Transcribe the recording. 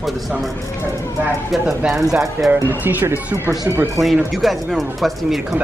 For the summer. Back, you got the van back there, and the t-shirt is super, super clean. You guys have been requesting me to come back.